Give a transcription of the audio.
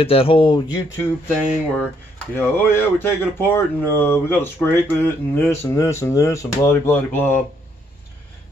That whole YouTube thing where, you know, oh yeah, we take it apart and we got to scrape it and this and this and this and blah, blah, blah, blah.